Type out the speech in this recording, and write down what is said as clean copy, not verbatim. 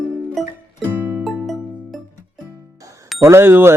Hello.